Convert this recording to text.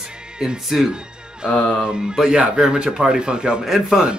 ensue. But yeah, very much a party funk album and fun.